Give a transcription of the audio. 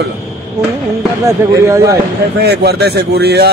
Un guarda de seguridad. El jefe de guarda de seguridad.